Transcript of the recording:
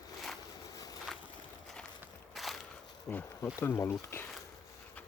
O, a ten malutki.